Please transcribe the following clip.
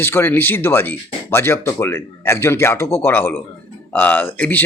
বিশেষ করে নিষিদ্ধ বাজি বাজেয়াপ্ত করলেন, একজনকে আটকও করা হলো। এ বিষয়ে।